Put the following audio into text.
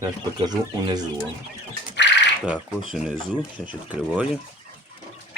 Зараз покажу унизу вам. Так, ось унизу, зараз відкриваю.